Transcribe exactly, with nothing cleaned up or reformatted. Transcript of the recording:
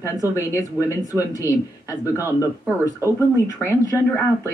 Pennsylvania's women's swim team has become the first openly transgender athlete.